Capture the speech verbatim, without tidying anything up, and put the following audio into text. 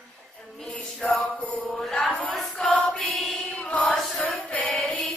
În mijlocul la mulți copii, moșul fericit.